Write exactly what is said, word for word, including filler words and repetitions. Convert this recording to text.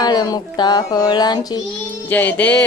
मुक्ता फळांची. जय देव.